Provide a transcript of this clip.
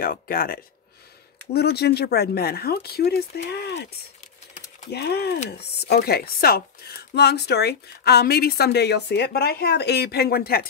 Go, got it. Little gingerbread men. How cute is that? Yes. Okay, so long story. Maybe someday you'll see it, but I have a penguin tattoo.